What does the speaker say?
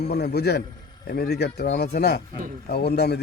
মানে বুঝেন, আমেরিকার ট্রাম্প আছে না, ওর নামে।